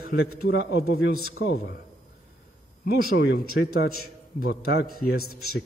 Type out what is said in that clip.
Lektura obowiązkowa. Muszą ją czytać, bo tak jest.